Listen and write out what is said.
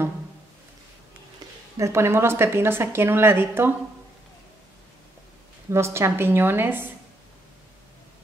Les ponemos los pepinos aquí en un ladito, los champiñones.